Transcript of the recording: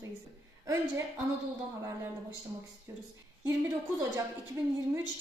Önce Anadolu'dan haberlerle başlamak istiyoruz. 29 Ocak 2023.